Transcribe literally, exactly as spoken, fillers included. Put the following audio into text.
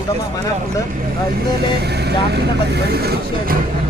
ഉടമ മനാഫുണ്ട്. ഇന്നലെ ജാമ്യം കണ്ടെത്തി വലിയ പ്രതീക്ഷയായിരുന്നു.